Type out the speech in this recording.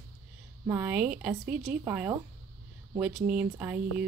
My SVG file, which means I